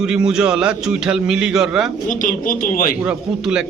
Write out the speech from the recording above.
চুরি মুজওয়ালা চুইঠাল মিলিগররা। পুতুল পুতুল ভাই, পুরো পুতুল এক।